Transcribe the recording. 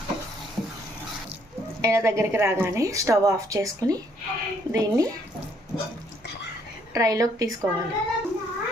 ఇలా దగ్గరికి రాగానే స్టవ్ ఆఫ్ చేసుకుని దీన్ని ట్రైలోకి తీసుకోవాలి.